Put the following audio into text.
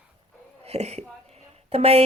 ทำไม